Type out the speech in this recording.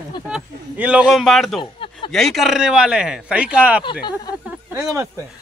इन लोगों में बांट दो, यही करने वाले हैं। सही कहा आपने, नहीं समझते।